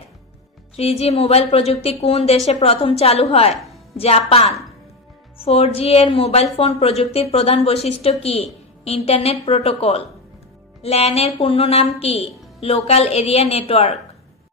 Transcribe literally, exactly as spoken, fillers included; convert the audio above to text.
Three জি mobile প্রযুক্তি কোন দেশে প্রথম চালু হয়? জাপান। ফোর জি এর মোবাইল ফোন প্রযুক্তির প্রধান বৈশিষ্ট্য কি? Internet protocol. ল্যানের পূর্ণ নাম কি? Local area network.